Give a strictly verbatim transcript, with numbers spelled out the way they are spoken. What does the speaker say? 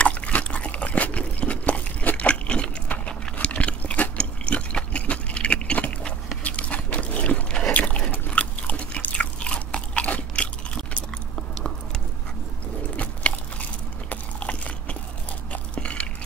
(no speech)